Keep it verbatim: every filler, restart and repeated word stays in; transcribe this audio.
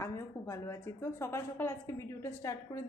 আমিও খুব ভালো আছি। তো সকাল সকাল আজকে ভিডিওটা স্টার্ট করে।